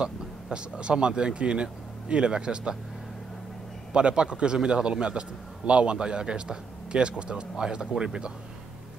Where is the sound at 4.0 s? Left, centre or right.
Right.